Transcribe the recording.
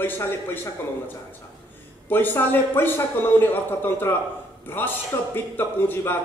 पैसाले पैसा कमाउन चाहन्छ। पैसाले पैसा कमाउने अर्थतन्त्र भ्रष्ट वित्त पुँजीवाद।